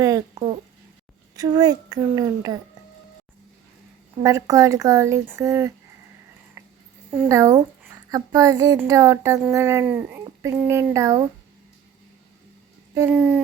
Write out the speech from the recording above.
വെക്കുന്നുണ്ട്. കോഴിക്ക് ഉണ്ടാവും. അപ്പോൾ അതിന്റെ ഓട്ടം ഇങ്ങനെ പിന്നെ ഉണ്ടാവും. പിന്നെ.